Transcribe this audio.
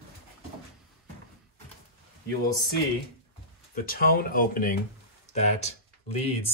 You will see the tone opening that leads